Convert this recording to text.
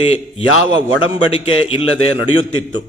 ಯಾವ ಒಡಂಬಡಿಕೆ ಇಲ್ಲದೆ ನಡೆಯುತ್ತಿತ್ತು.